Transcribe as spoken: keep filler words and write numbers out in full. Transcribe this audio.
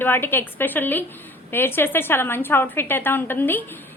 వాటికి especially wear చేస్తే చాలా మంచి అవుట్ఫిట్ అయితే ఉంటుంది.